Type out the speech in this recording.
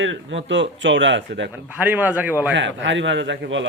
মতো চওড়া আছে দেখো। মানে ভারী মাছ যাকে বলা হয়। হ্যাঁ, ভারী মাজা যাকে বলা।